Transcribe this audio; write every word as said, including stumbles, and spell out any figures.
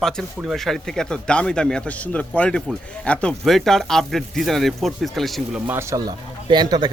পাচ্ছেন পূর্ণিমার শাড়ি থেকে এত দামি দামি, এত সুন্দর কোয়ালিটিফুল, এত বেটার আপডেট ডিজাইনের ফোর পিস কালেকশনগুলো। মাশাল্লাহ, প্যান্টটা দেখেন।